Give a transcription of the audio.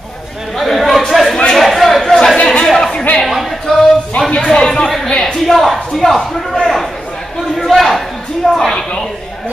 There you go, chest to chest. Take that hand off your head. On your toes. On your toes. Hand off your head. Tee off, tee off. Turn around. Go to your left and tee off. There you go.